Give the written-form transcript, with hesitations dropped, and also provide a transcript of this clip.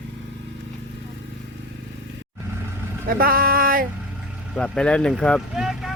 บ๊ายบาย กลับไปแล้วหนึ่งครับ